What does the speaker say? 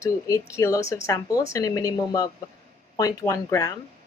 to 8 kilos of samples and a minimum of 0.1 gram.